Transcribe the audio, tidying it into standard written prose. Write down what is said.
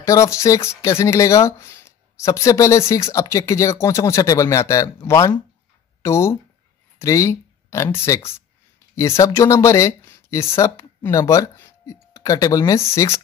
Factor of 6 कैसे निकलेगा? सबसे पहले 6 आप चेक कीजिएगा कौन सा कौन सा टेबल में आता है, 1 2 3 एंड 6। ये सब जो नंबर है ये सब नंबर का टेबल में 6।